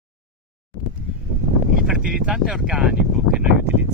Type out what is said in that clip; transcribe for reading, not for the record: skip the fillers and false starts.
Il fertilizzante organico che noi utilizziamo